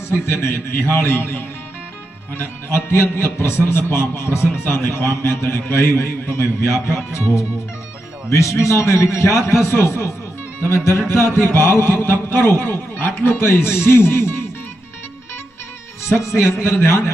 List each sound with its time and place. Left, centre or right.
0.3 s a man's voice: left
2.4 s a man's voice: left
8.3 s a man's voice: left
9.6 s a man's voice: left
11.1 s a man's voice: left
16.2 s a man's voice: centre
16.5 s a man's voice: left